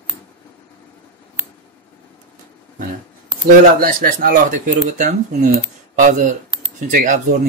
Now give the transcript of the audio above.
Mana слой lar bilan ishlashni alohida ko'rib o'tamiz. Buni hozir shunchaki обзор ni.